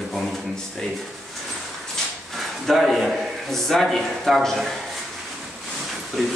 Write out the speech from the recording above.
Дополнительный стоит. Далее, сзади также.